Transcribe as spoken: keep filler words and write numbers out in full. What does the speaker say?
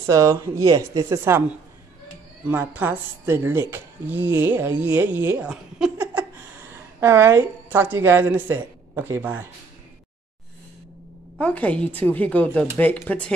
So yes, this is how my pasta look. Yeah, yeah, yeah. All right, talk to you guys in a sec. Okay, bye. Okay, YouTube, here go the baked potato.